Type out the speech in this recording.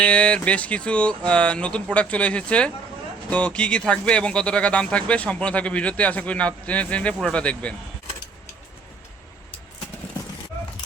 বেশ কিছু নতুন প্রোডাক্ট চলে এসেছে। তো কি কি থাকবে এবং কত টাকা দাম থাকবে সম্পূর্ণ থাকবে ভিডিওতে। আশা করি না টেনে টেনে পুরোটা দেখবেন।